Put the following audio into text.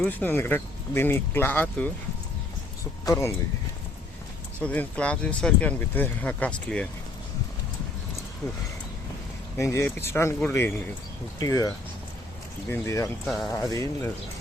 చూసినాను ఇక్కడ దీని క్లాత్ సూపర్ ఉంది. సో దీని క్లాత్ చూసేసరికి అనిపిస్తుంది కాస్ట్లీ అని. నేను చేయించడానికి కూడా ఏం లేదు, ఉట్టిగా దీనిది అంతా అదేం లేదు.